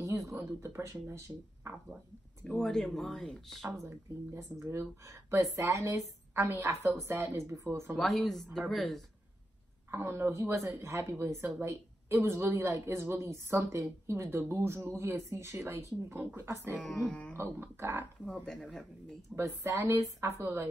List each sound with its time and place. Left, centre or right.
0.6 s a woman's voice: right
2.4 s speech: centre
3.7 s a woman's voice: right
6.3 s a woman's voice: right
7.9 s speech: centre
9.8 s a woman's voice: right
16.7 s speech: centre
17.4 s a woman's voice: right
18.2 s speech: centre
19.3 s a woman's voice: right